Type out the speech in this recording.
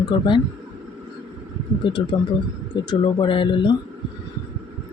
করবেন। Petrol pump পেট্রোলও ভরাই লইল।